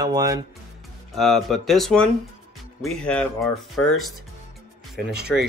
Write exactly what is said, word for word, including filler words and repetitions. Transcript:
One. Uh, but this one, we have our first fenestration.